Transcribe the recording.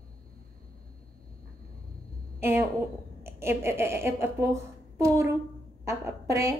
É por puro, a pré.